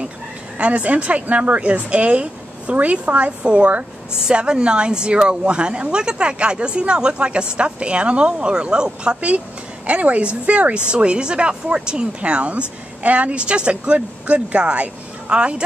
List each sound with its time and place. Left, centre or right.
0.6 s a woman's voice: right